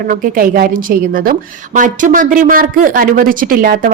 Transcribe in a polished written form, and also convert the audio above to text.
ഒക്കെ കൈകാര്യം ചെയ്യുന്നതും മറ്റു മന്ത്രിമാർക്ക് അനുവദിച്ചിട്ടില്ലാത്ത.